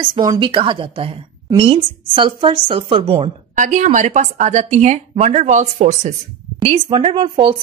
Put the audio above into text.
Bond भी कहा जाता है, means sulphur sulphur bond. आगे हमारे पास आ जाती हैं van der Waals forces. These van der Waals.